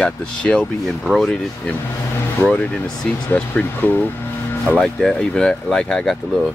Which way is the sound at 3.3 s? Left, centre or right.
Left.